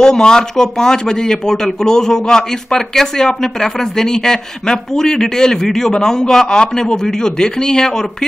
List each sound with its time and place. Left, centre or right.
0.0 s speech: centre